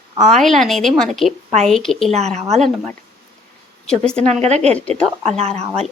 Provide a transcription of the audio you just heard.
Oil అనేది మనకి పైకి ఇలా రావాలన్నమాట. చూపిస్తున్నాను కదా గరిటెతో, అలా రావాలి.